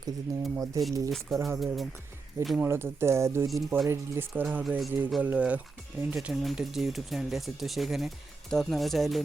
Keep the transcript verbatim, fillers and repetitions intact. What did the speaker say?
কিছুদিনের মধ্যে রিলিজ করা হবে এবং এটি মূলত দুই দিন পরে রিলিজ করা হবে যে ইগল এন্টারটেনমেন্টের যে ইউটিউব চ্যানেলটি আছে, তো সেখানে। তো আপনারা চাইলে।